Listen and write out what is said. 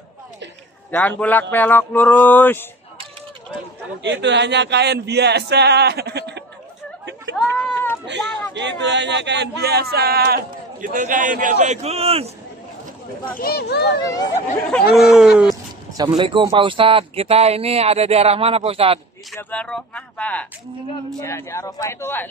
Jangan bolak belok, lurus. Itu hanya kain biasa. Itu hanya kain biasa. Itu kain gak bagus. Assalamualaikum Pak Ustadz. Kita ini ada di arah mana Pak Ustadz? Di Jabal Rohmah, Pak. Ya, di Arafah itu, Pak.